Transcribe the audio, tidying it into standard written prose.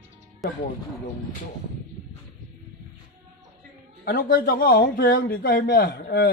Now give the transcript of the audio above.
Ka bawl ti lo chu. Ano koi tang a hong pheng di ka hi me.